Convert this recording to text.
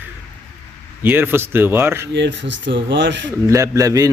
Yer fıstığı var. Yer fıstığı var. Leblebi.